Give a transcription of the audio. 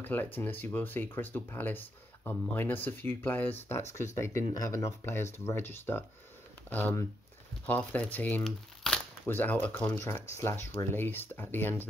Collecting this, you will see Crystal Palace are minus a few players. That's because they didn't have enough players to register. Half their team was out of contract slash released at the end of